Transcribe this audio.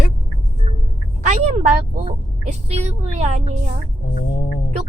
까옌 말고 SUV 아니야. 오.